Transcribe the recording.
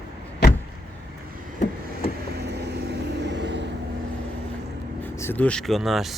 Сідушки у нас.